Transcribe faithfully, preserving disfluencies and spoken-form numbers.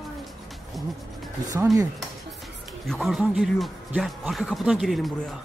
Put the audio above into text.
Oh, bir saniye. Yukarıdan geliyor. Gel arka kapıdan girelim buraya.